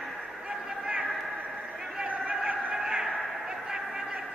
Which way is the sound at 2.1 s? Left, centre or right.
Right.